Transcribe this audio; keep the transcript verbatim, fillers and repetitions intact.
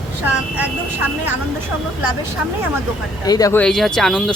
সাম- একদম সামনে আনন্দ সংঘ ক্লাবের সামনেই আমার দোকানটা। এই দেখো, এই যে হচ্ছে আনন্দ।